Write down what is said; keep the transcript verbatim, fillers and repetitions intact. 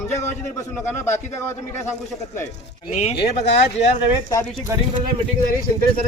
आमच्या गावाची तरी बसू नका ना, बाकीच्या गावाचं मी काय सांगू शकत नाही. आणि हे बघा, जे आर रवे त्या दिवशी गडहिंग्लजला मिटिंग झाली, शिंदे सर.